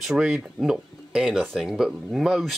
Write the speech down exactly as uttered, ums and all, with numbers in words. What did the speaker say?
To read not anything, but most.